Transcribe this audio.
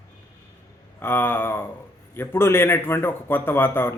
ఎప్పుడూ లేనటువంటి ఒక కొత్త వాతావరణం.